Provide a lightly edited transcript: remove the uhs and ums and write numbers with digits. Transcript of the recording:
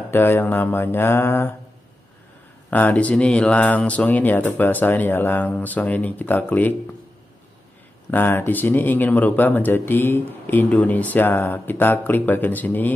Ada yang namanya, nah di sini langsung ini ya, atau bahasa ini ya, langsung ini kita klik. Nah, di sini ingin merubah menjadi Indonesia. Kita klik bagian sini.